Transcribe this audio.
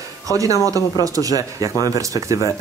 Chodzi nam o to po prostu, że jak mamy perspektywę